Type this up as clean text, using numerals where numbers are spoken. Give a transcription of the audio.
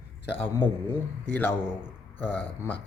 จะเอาหมูที่เรา หมัก